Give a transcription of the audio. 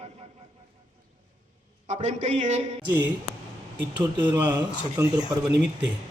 આપણે એમ કહીએ. આજે 78માં સ્વતંત્ર પર્વ નિમિત્તે.